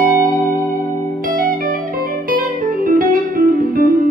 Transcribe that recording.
(no speech)